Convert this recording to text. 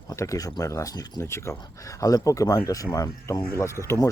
Отакий, щоб мир нас ніхто не чекав. Але поки маємо те, що маємо. Тому, будь ласка, хто може.